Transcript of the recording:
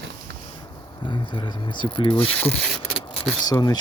Так, зараз ми цю плівочку, щоб сонечко.